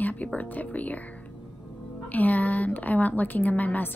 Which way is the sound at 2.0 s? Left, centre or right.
Left.